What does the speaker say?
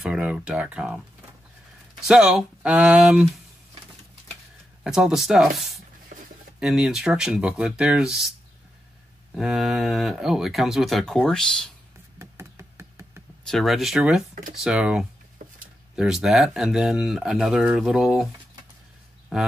Photo.com. So, that's all the stuff in the instruction booklet. There's, oh, it comes with a course to register with. So there's that. And then another little